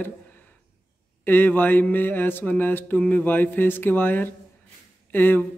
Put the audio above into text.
AY में S1 S2 में Y face के वायर, ए।